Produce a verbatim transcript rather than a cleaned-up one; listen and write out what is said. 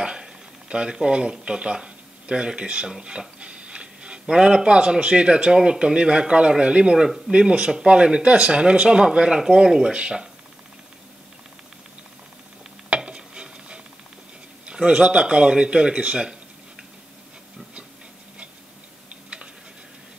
Tai olut tota, tölkissä, mutta mä oon aina paasannut siitä, että se olut on niin vähän kaloreja limure, limussa paljon, niin tässähän on saman verran kuin oluessa. Noin sata kaloria tölkissä.